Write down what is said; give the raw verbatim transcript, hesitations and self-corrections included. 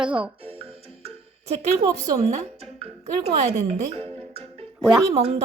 그래서 쟤 끌고 올 수 없나? 끌고 와야 되는데. 뭐야? 흐리 멍.